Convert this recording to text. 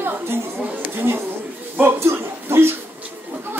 Денис, Денис, Бог, Ручка.